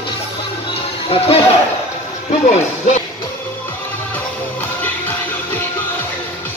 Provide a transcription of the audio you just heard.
Patosa, 2 points.